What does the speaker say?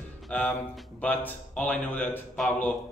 But all I know that Pavlo